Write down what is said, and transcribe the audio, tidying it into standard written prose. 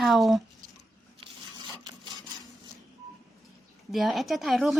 า เดี๋ยวแอดจะถ่ายรูป